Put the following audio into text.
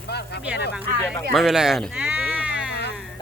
พี่เบียร์นะบัง ไม่เป็นไรอ่ะ